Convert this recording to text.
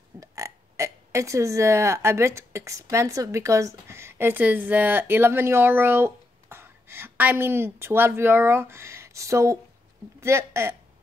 It is a bit expensive because it is 11 euro, I mean 12 euro. So the